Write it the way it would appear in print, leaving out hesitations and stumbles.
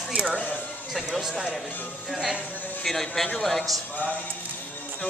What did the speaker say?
The earth. It's like real skydivers do. Okay. Okay, now you bend your legs.